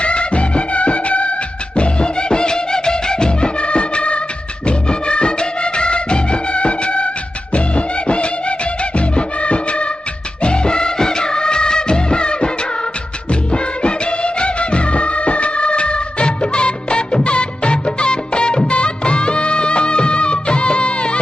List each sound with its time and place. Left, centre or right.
0.0 s music of bollywood: left
4.6 s music: left
10.4 s music of bollywood: left
13.5 s music of bollywood: left